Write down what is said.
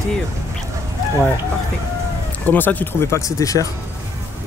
C'était parfait. Comment ça, tu trouvais pas que c'était cher?